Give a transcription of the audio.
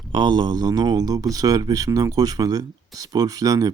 Allah Allah, ne oldu? Bu sefer peşimden koşmadı. Spor falan.